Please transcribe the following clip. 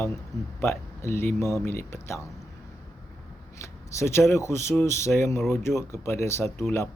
4.05 minit petang. Secara khusus saya merujuk kepada satu.